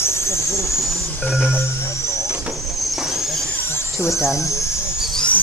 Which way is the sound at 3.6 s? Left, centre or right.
Left.